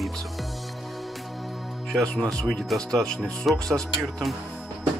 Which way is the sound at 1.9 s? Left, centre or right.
Centre.